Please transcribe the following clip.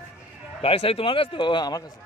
গাড়ি সারি তোমার কাছে তো? ও, আমার কাছে।